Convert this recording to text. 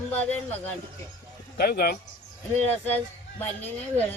અંબાબેન મગન. કયું ગામ? વેળાસર બંનેને વેળા.